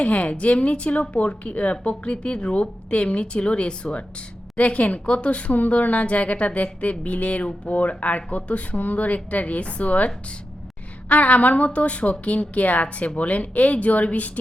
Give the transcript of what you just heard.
হ্যাঁ, যেমনি ছিল প্রকৃতির রূপ, তেমনি ছিল রিসোর্ট। দেখেন কত সুন্দর না জায়গাটা দেখতে, বিলের উপর, আর কত সুন্দর একটা রিসোর্ট। আর আমার মতো শৌখিন কে আছে বলেন? এই ঝড় বৃষ্টি।